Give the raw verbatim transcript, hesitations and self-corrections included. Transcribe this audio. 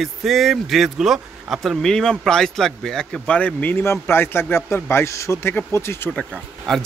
Same ড্রেসগুলো আপনার minimum price লাগবে, একেবারে মিনিমাম প্রাইস লাগবে আপনার বাইশশো থেকে পঁচিশশো টাকা। আর।